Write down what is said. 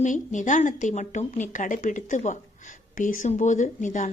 நிதானத்தை மட்டும் நீ கடைபிடித்து வா. பேசும்போது நிதானம்.